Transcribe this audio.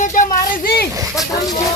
મારે છે.